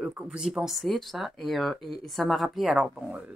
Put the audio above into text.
Vous y pensez, tout ça, et ça m'a rappelé, alors bon,